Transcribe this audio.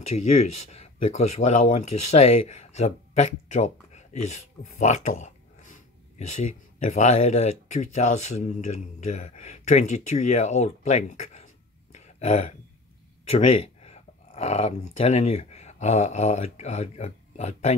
To use, because what I want to say, the backdrop is vital. You see, if I had a 2022-year-old plank, to me, I'm telling you, I'd paint.